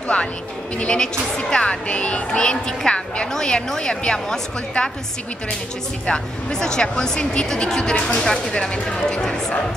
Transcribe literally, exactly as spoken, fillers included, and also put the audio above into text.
Quindi le necessità dei clienti cambiano e a noi abbiamo ascoltato e seguito le necessità. Questo ci ha consentito di chiudere contratti veramente molto interessanti.